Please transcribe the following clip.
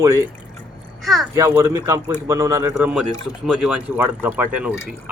मुळे या वर्मी कंपोस्ट बनवणाऱ्या ड्रममध्ये सूक्ष्मजीवांची वाढ झपाट्यानं होती.